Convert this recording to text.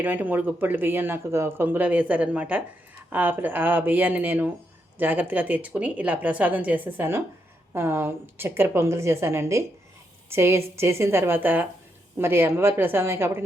అంటే 3 గుప్పెళ్ళు బియ్యం నాకు కొంగులో వేశారనమాట. ఆ బియ్యాన్ని నేను జాగ్రత్తగా తెచ్చుకుని ఇలా ప్రసాదం చేసేసాను. చక్కెర పొంగల్ చేశానండి. చేసిన తర్వాత మరి అమ్మవారి ప్రసాదమే కాబట్టి.